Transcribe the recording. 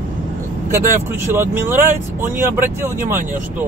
Когда я включил Admin Rights, он не обратил внимания, что